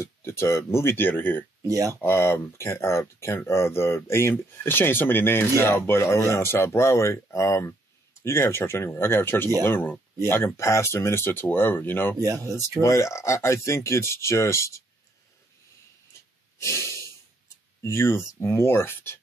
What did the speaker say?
It's a movie theater here. Yeah. The AM, it's changed so many names now, but over there on South Broadway, you can have church anywhere. I can have church in my living room. Yeah. I can pastor, minister to wherever, you know? Yeah, that's true. But I think it's just you've morphed.